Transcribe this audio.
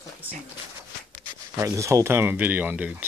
All right, this whole time I'm videoing, dude.